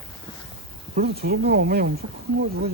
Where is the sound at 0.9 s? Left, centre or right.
Right.